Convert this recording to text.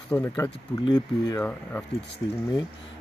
Αυτό είναι κάτι που λείπει αυτή τη στιγμή.